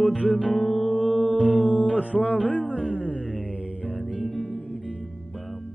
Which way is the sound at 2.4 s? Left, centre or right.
Left.